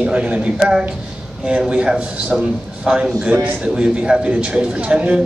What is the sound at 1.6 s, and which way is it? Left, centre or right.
A man's voice, centre.